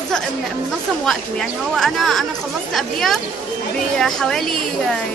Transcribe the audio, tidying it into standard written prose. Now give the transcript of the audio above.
منظم وقته، يعني هو أنا خلصت قبليها بحوالي.